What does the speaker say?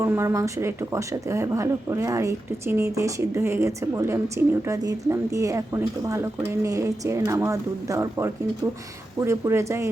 কোরমার মাংসটা একটু কষাতে হয় ভালো করে। আর একটু চিনি দিয়ে সিদ্ধ হয়ে গেছে বলে আমি চিনি ওটা দিয়ে দিলাম। দিয়ে এখন একটু ভালো করে নেড়ে চেড়ে নামা। দুধ দেওয়ার পর কিন্তু পুড়ে পুড়ে যায়।